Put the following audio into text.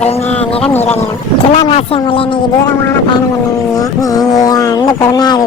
நிறம் நீல நிறம். துலாம் ராசி அன்பர்களே, இன்னைக்கு தூரமான பயணம் பண்ணுவீங்க. நீங்க வந்து பொறுமையாக.